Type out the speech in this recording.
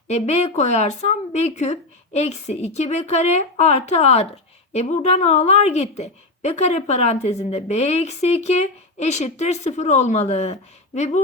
B koyarsam b küp eksi 2b kare artı a'dır. Buradan a'lar gitti. B kare parantezinde b eksi 2 eşittir 0 olmalı. Ve bu